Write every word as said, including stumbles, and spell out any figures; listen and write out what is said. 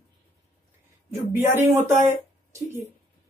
जो बियरिंग होता है, ठीक है।